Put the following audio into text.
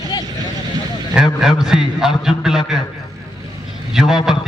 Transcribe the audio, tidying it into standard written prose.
MMC Arjun बिला के युवा।